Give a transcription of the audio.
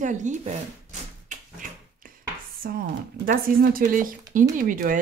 Der Liebe. So, das ist natürlich individuell.